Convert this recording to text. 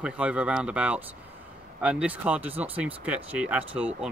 Quick over roundabouts, and this car does not seem sketchy at all on.